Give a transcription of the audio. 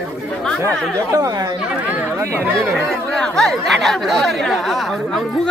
கொஞ்சம் எட்ட வாங்க.